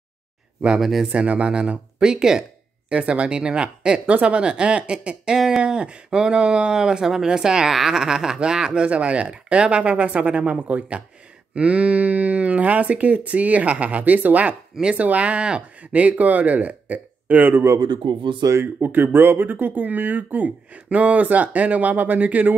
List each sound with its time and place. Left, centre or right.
0.7 s speech: centre
1.0 s speech: right; by 2.4 s centre
2.9 s speech: right
8.8 s speech: right
15.9 s speech: right
17.4 s speech: right